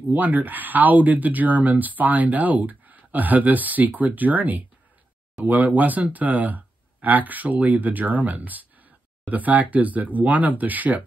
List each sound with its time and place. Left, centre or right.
0.1 s speech: right